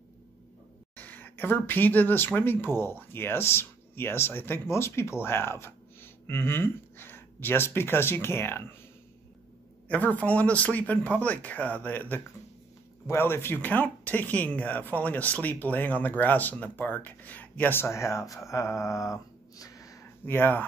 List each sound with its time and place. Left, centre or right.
0.9 s speech: left
9.8 s speech: centre; by 18.2 s left
18.5 s a sound: left
20.2 s speech: left